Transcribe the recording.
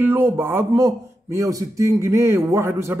بعظمة 160 جنيه و71.